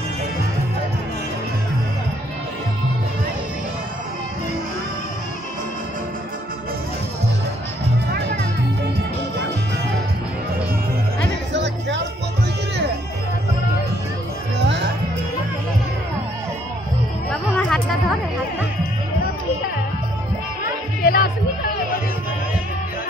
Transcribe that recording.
বাবু, আমার হাতটা ধর, হাতটা।